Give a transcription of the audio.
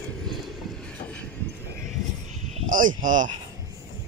Ai ha.